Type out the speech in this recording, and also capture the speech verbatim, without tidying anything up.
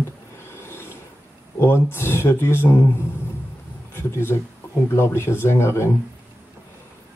Und für diesen, für diese unglaubliche Sängerin.